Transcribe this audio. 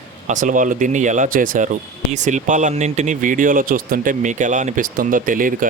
అసలు వాళ్ళు దీన్ని ఎలా చేశారు? ఈ శిల్పాలన్నింటినీ వీడియోలో చూస్తుంటే మీకు ఎలా అనిపిస్తుందో తెలియదు.